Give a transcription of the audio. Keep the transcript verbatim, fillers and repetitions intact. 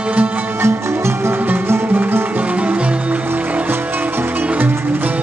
(no speech)